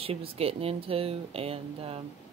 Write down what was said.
She was getting into, and